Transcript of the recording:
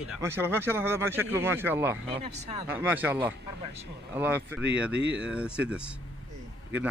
ما شاء الله ما شاء الله، هذا ما شكله ما شاء الله. نفس هذا. ما شاء الله. 4 شهور. الله يوفقك. ذي سدس. قلنا.